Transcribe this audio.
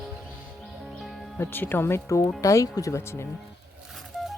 But সে টমেটোটাই খুঁজে পাচ্ছি না আমি।